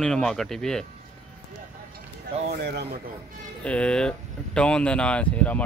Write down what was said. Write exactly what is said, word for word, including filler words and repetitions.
नुमा कटी भी है। टाउन है रामा टाउन। ए टाउन दे नाम है रामा।